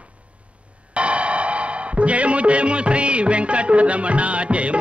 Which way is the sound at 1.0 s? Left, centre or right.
Right.